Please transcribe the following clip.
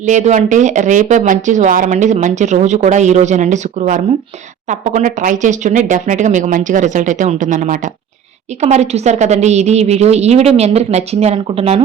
లేదు అంటే రేపే మంచి వారం అండి, మంచి రోజు కూడా ఈ రోజేనండి శుక్రవారము. తప్పకుండా ట్రై చేసి చూడండి, డెఫినెట్గా మీకు మంచిగా రిజల్ట్ అయితే ఉంటుందన్నమాట. ఇక మరి చూసారు కదండి, ఇది ఈ వీడియో. ఈ వీడియో మీ అందరికి నచ్చింది అని అనుకుంటున్నాను.